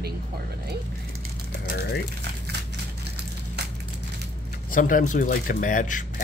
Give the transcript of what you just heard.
Corviknight. All right. Sometimes we like to match